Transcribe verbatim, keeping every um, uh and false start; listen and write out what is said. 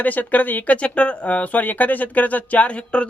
शेतकऱ्याचं एकच hectare, sorry, एखाद्या शेतकऱ्याचं चार हेक्टर.